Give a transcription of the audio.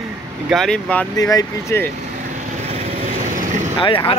गाड़ी बांध दी भाई पीछे। आज।